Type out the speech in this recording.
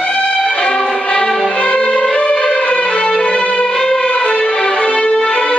(no speech)